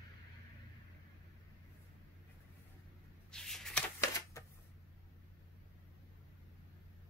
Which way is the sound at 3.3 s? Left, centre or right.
Centre.